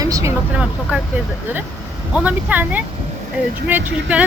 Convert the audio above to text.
Demiş miydim hatırlamıyorum, sokak lezzetleri. Ona bir tane Cumhuriyet Çocuklarına.